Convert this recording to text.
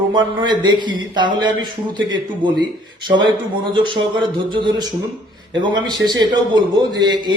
ক্রমান্বয়ে দেখি তাহলে আমি শুরু থেকে একটু বলি, সবাই একটু মনোযোগ সহকারে ধৈর্য ধরে শুনুন। এবং আমি শেষে এটাও বলবো যে এই